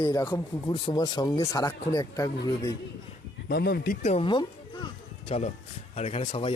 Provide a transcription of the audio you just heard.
এরকম কুকুর তোমার সঙ্গে সারাক্ষণ একটা ঘুরবেই। মাম্মাম ঠিক তো মাম্মাম? চলো। আর এখানে সবাই।